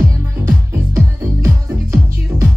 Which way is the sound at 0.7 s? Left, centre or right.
Centre.